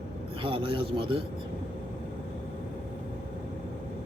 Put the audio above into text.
Hala yazmadı.